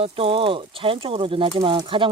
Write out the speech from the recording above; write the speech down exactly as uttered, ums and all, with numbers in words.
또 자연적으로도 나지만 가장.